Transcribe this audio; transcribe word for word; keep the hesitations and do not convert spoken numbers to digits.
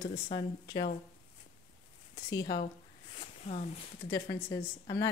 To the Sun gel to see how um, what the difference is. I'm not.